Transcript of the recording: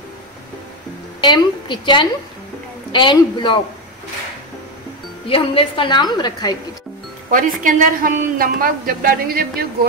M kitchen and blog, ये हमने इसका नाम रखा है। और इसके अंदर हम नमक जब डालेंगे जब ये।